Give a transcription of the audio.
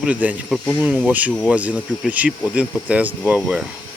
Добрий день. Пропонуємо вашій увазі напівпричіп 1 ПТС 2В.